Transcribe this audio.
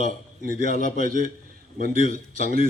निधी आला पाहिजे, मंदिर चांगली.